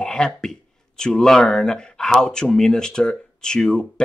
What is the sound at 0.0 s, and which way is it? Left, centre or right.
Speech, centre.